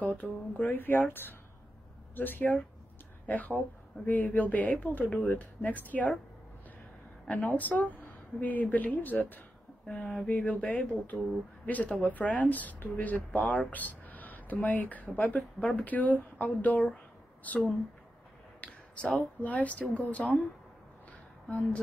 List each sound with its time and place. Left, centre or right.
0.0 s speech: centre
7.2 s speech: centre
9.8 s speech: centre
18.6 s speech: centre
21.5 s speech: centre